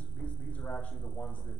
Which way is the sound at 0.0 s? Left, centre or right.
Left.